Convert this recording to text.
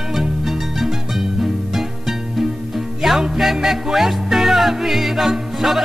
Y aunque me cueste la vida, sabrá.